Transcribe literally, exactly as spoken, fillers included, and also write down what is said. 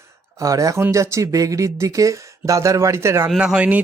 আর এখন যাচ্ছি বেগড়ির দিকে, দাদার বাড়িতে রান্না হয়নি।